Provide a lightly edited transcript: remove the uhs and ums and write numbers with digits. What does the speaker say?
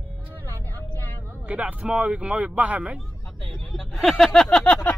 ឡាននេះអស់ចាហ្មង។ គេដាក់ថ្មវាកុំឲ្យវាបះហ្នឹងហ្មង។ អត់ទេវាដឹក។